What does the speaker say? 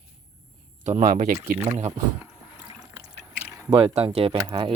ตัวน้อยบ่อยากกินมันครับ บ่ได้ตั้งใจไปหา